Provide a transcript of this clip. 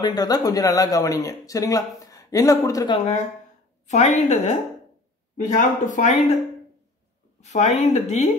அப்படின்றத கொஞ்சம் நல்லா கவனிங்க, சரிங்களா? என்ன கொடுத்துருக்காங்க? We have to find the